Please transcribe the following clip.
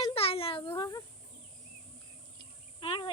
বানাবো। আমার।